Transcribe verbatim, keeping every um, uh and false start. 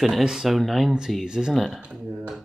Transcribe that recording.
It is so nineties, isn't it? Yeah.